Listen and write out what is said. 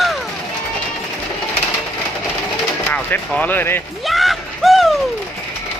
อ้าวเซ็ตขอเลยนี่